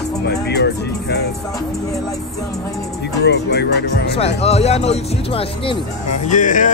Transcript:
Like BRG Kaz. He grew up like right around here. That's right. Yeah, I know you try skinny. Yeah.